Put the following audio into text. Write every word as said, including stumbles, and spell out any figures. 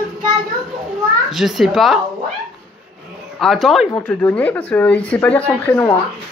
Cadeau pour moi? Je sais pas. Attends, ils vont te donner parce qu'il sait pas lire son prénom. Hein.